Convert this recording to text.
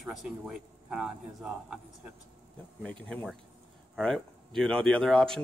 Resting your weight kind of on his hips. Yep, making him work. All right. Do you know the other option?